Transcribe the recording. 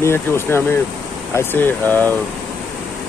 है कि उसने हमें ऐसे।